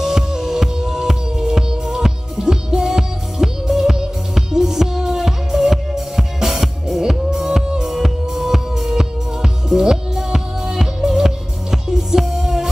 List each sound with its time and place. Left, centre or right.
0.0 s music: centre